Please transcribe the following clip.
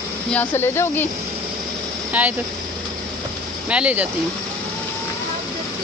यहाँ से ले जाओगी? है इधर मैं ले जाती हूँ।